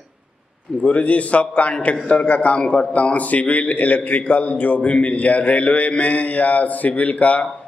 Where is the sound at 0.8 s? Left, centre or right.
Left.